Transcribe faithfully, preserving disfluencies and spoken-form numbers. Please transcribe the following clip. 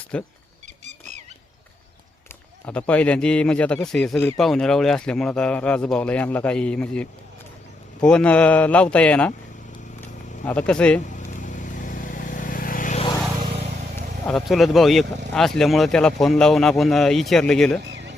असतं. आता पहिल्यांदी म्हणजे आता कसं आहे, सगळी पाहुणे रावळे असल्यामुळं आता राजभाऊला यांना काही म्हणजे फोन अं, लावता येईना. आता कसं आहे, आता चुलत भाऊ एक असल्यामुळं त्याला फोन लावून आपण अं, विचारलं गेलं.